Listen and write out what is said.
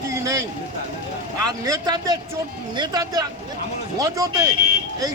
নেই। আর নেতাদের মজতে এই।